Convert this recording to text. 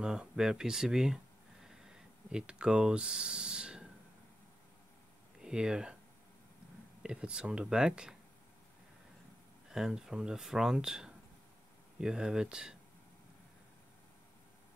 A bare PCB, it goes here if it's on the back, and from the front you have it.